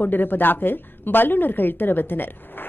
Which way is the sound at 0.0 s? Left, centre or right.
Left.